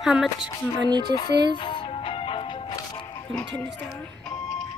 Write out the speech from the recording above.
How much money this is. Let me turn this down.